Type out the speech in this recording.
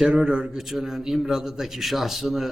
Terör örgütünün İmralı'daki şahsını